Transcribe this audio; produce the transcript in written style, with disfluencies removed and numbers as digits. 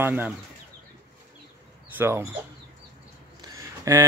On them. So, and.